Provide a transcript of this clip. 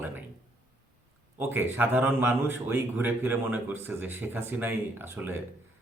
নাই। ওকে, সাধারণ মানুষ ওই ঘুরে ফিরে মনে করছে যে শেখ হাসিনাই আসলে।